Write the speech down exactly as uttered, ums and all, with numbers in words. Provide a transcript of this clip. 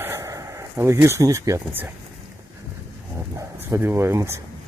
Але гірше, ніж п'ятниця. Ладно, сподіваємось.